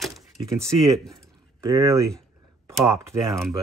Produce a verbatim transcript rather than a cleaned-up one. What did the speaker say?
You can see it barely popped down, but